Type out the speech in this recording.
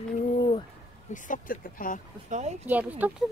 We stopped at the park for 5. Yeah, we stopped at